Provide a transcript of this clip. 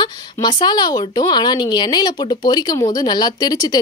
மசாலா ஒட்டும். ஆனால் நீங்கள் எண்ணெயில் போட்டு பொரிக்கும் போது நல்லா தெரிச்சு.